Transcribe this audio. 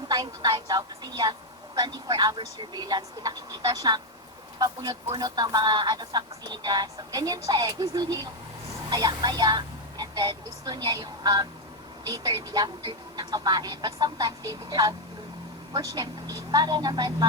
Time to time daw kasi he has 24-hour surveillance. Kung nakikita siyang pabunot-bunot ng mga ano sa kusina. So, ganyan siya eh. Gusto niya yung maya-maya and then gusto niya yung later in the afternoon na kumain. But sometimes they would have to push him to eat para naman.